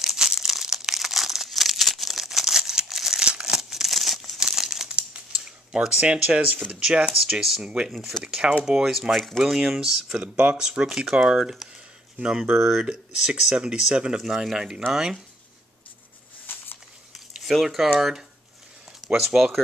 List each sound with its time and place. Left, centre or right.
0.0 s crumpling: centre
4.4 s crumpling: centre
5.8 s speech: right
8.2 s speech: centre
8.6 s speech: centre
10.2 s speech: right
17.5 s speech: centre